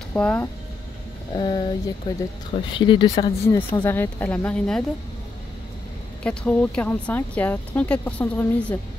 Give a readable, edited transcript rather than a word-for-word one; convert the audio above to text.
3. Il y a quoi d'autre? Filet de sardines sans arête à la marinade. 4,45 €. Il y a 34% de remise.